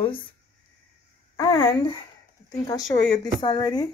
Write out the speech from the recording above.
And I think I showed you this already.